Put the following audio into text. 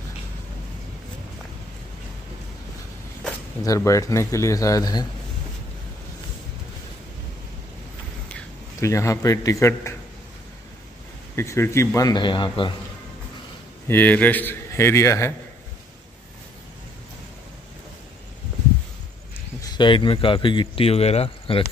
इधर बैठने के लिए शायद है। तो यहाँ पे टिकट की खिड़की बंद है। यहाँ पर ये रेस्ट एरिया है। इस साइड में काफ़ी गिट्टी वगैरह रखी।